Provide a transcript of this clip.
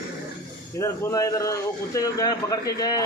इधर कौन है? इधर वो कुत्ते को गए, पकड़ के गए।